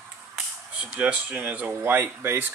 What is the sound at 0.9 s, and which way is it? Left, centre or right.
Speech, right.